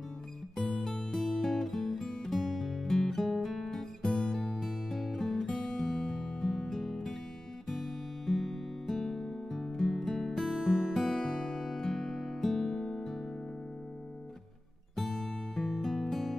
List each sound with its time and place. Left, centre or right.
0.6 s music: centre
4.0 s music: centre
4.6 s music: centre
5.5 s music: centre
11.0 s music: centre
15.0 s music: centre